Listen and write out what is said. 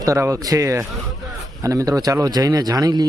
આવક છે. અને મિત્રો, ચાલો જઈને જાણી લઈએ.